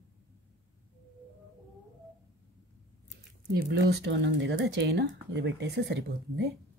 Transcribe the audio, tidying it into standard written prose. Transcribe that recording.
ఈ blue stone ఉంది కదా చైన్, ఇది పెట్టేస్తే సరిపోతుంది.